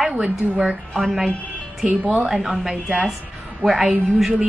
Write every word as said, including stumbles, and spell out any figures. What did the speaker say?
I would do work on my table and on my desk where I usually